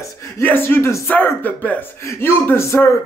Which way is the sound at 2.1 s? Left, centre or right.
Left.